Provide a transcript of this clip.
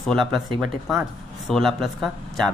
16 plus 1/5, 16 plus का 4।